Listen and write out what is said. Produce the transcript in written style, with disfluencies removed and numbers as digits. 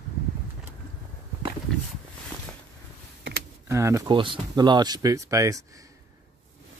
And of course the large boot space.